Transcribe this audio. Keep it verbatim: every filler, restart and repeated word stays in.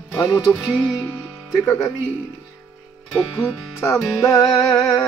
あの時手鏡送ったんだ。